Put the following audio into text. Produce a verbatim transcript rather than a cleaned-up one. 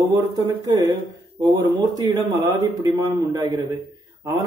ஒவ்வொருத்தனுக்கு ஒவ்வொரு மூர்த்தியிடம் அலாதி பிடிமானம் உண்டாகிறது. அவன்.